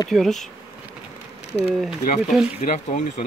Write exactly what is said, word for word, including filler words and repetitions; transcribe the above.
Atıyoruz. Ee, Bir hafta, bütün bir hafta on gün sonra.